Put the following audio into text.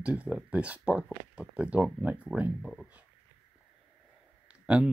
Do that. They sparkle, but they don't make rainbows. And